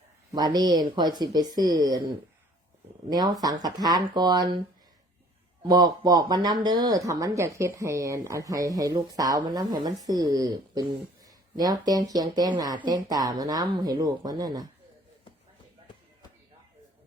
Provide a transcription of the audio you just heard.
บัดนี้ข้อยสิไปซื้อแนวสังฆทานก่อน บอกมันนำเด้อ ถ้ามันอยากเฮ็ดให้ลูกสาวมันนำ ให้มันซื้อเป็นแนวแต่งเคียงแต่งหน้าแต่งตามานำ ให้ลูกมันนั่นน่ะ